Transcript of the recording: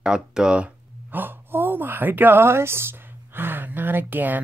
At the... Oh my gosh! Not again.